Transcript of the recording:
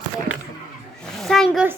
Sen göster.